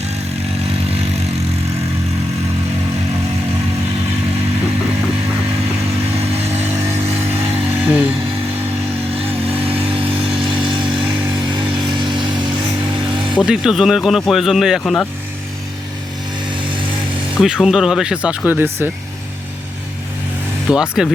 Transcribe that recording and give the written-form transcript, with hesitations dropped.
অতিরিক্ত জোনের কোনো প্রয়োজন নেই এখন আর, খুবই সুন্দরভাবে সে চাষ করে দিচ্ছে। তো আজকের।